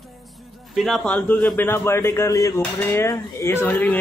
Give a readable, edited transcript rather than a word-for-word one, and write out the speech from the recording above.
बिना फालतू के बिना बर्थडे कर लिए घूम रहे हैं, ये समझ रही।